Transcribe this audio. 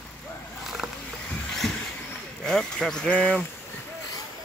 Yep, traffic jam.